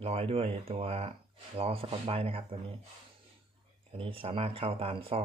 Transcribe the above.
รอยด้วยตัว ล้อสกอตไบรท์นะครับตัวนี้ สามารถเข้าตามซอก